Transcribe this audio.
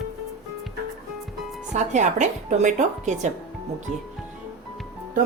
સાથે આપણે tomato ketchup મૂકીએ.